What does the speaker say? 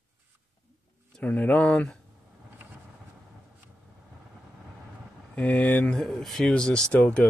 Turn it on. And fuse is still good.